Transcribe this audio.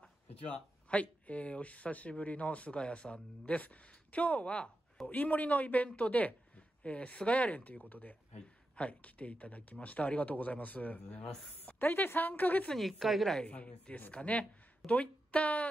こんにちは。はい、お久しぶりの菅谷さんです。今日は飯盛のイベントで、菅谷連ということで、はい、来ていただきました。ありがとうございます。ありがとうございます。大体3ヶ月に1回ぐらいですかね。どういった